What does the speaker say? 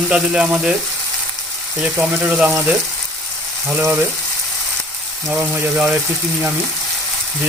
নুনটা দিলে আমাদের এই যে টমেটোটা আমাদের ভালোভাবে নরম হয়ে যাবে। আর একটু চিনি আমি দিয়ে।